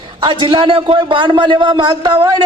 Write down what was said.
આ જિલ્લાને કોઈ બાણમાં લેવા માંગતા હોય ને.